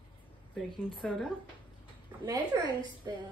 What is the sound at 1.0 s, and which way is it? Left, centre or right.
Speech, centre.